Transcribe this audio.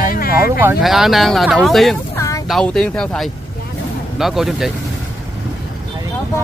Thầy A Nan là đầu tiên theo thầy. Đó cô chú anh chị.